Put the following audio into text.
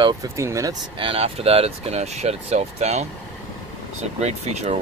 About 15 minutes, and after that it's gonna shut itself down. It's a great feature.